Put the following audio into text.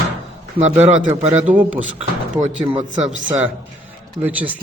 Набирати вперед опуск, потім оце все вичисляти.